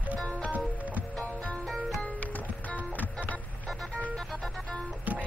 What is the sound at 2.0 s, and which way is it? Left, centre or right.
Music, left.